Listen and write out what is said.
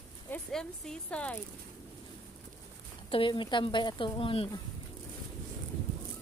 SM Seaside. Ato mitambay ato on.